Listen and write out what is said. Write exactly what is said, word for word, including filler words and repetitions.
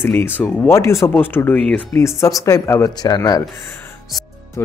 So what you're supposed to do is please subscribe our channel. So